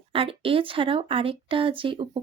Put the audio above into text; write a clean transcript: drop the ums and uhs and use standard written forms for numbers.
আর এছাড়াও আরেকটা যে